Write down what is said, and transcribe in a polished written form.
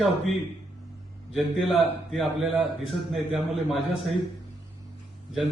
होती जनतेला, ती आपल्याला दिसत नाही. त्यामुळे माझ्यासहित.